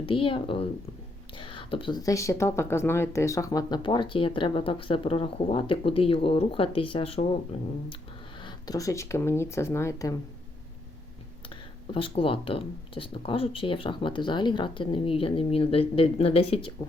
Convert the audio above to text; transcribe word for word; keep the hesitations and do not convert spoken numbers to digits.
Тобто це ще та така, знаєте, шахматна партія, треба так все прорахувати, куди його рухатися, що трошечки мені це, знаєте, важкувато, чесно кажучи, я в шахмати взагалі грати не вмію, я не вмію на десять.